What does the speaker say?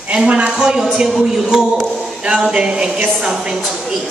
And when I call your table, you go down there and get something to eat.